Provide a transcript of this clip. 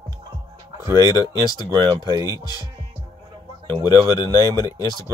Create an Instagram page, and whatever the name of the Instagram